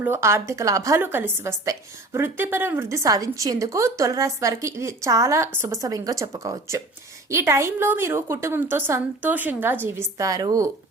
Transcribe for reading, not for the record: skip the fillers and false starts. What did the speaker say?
ఆర్థిక లాభాలు కలిసి వస్తాయి. వృత్తిపరం వృద్ధి సాధించేందుకు తులరాశి వారికి ఇది చాలా శుభ సమయంగా చెప్పుకోవచ్చు. ఈ టైంలో మీరు కుటుంబంతో సంతోషంగా జీవిస్తారు.